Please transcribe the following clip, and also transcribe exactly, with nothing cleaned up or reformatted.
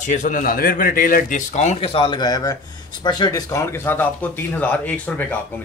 छः सौ निन्यानवे रुपये रिटेल है, डिस्काउंट के साथ लगाया हुआ है, स्पेशल डिस्काउंट के साथ आपको तीन हज़ार एक सौ रुपये का आपको।